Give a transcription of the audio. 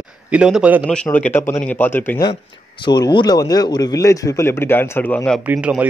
இதில் வந்து பார்த்தீங்கன்னா தனுஷனோட கெட்டப் வந்து நீங்கள் பார்த்துருப்பீங்க. ஸோ ஒரு ஊரில் வந்து ஒரு வில்லேஜ் பீப்புள் எப்படி டான்ஸ் ஆடுவாங்க அப்படின்ற மாதிரி.